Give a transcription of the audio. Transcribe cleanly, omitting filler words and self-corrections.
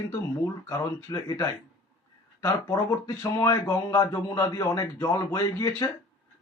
কিন্তু মূল কারণ ছিল এটাই। তার পরবর্তী সময়ে গঙ্গা যমুনা দিয়ে অনেক জল বয়ে গিয়েছে।